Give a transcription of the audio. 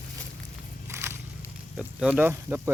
เดี๋ยวเปิด